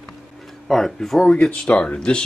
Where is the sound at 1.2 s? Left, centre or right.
Centre.